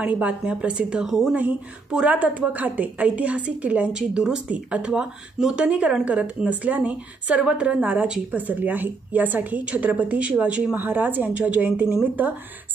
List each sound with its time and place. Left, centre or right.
0.0 s a woman's voice: right
1.3 s a woman's voice: right